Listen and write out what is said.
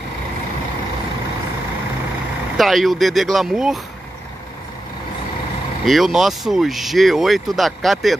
Tá aí o DD Glamour e o nosso G8 da KT.